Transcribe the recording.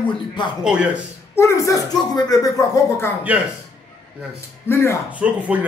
Wɔ nipa ho. Oh yes. Wonim sɛ stroke bebrebe kura kooko ka ho. Yes. Me nua. Stroke fo.